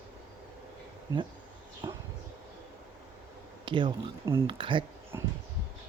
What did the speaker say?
นะ เกลียวมันแคลก